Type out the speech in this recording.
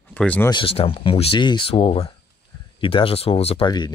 Произносишь там музей слово и даже слово заповедник.